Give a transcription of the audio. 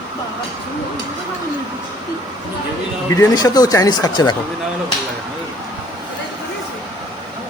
বিরিয়ানির সাথেও চাইনিজ খাচ্ছে দেখো। না হলে ভালো লাগে না।